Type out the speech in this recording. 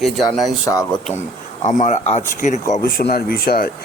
জানাই স্বাগতম। আমার আজকের গবেষণার বিষয়।